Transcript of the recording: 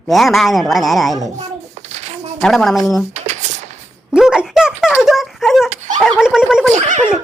വേഗം വാ ഇങ്ങോട്ട്, കുറേ നേരം ആയില്ലേ. എവിടെ പോണം മൈനിങ്ങിന്? കൊല്ലി കൊല്ലി കൊല്ലി കൊല്ലി കൊല്ലി.